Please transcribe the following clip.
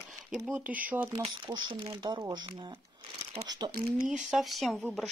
И будет еще одна скошенная дорожная. Так что не совсем выброшенная.